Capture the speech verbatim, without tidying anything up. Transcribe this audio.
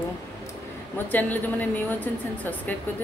ମୋ ଚ୍ୟାନେଲ୍ ଯେଉଁମାନେ ନ୍ୟୁ ଅଛନ୍ତି, ସେମାନେ ସବସ୍କ୍ରାଇବ୍ କରିଦିଅ।